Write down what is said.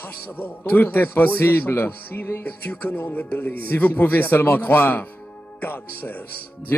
Tout est possible si vous pouvez seulement croire. Dieu.